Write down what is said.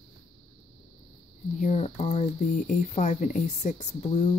And here are the A5 and A6 blue